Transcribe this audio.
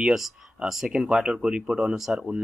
Second क्वार्टरको report अनुसार।